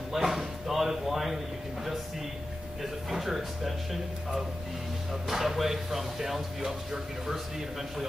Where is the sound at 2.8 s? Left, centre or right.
Centre.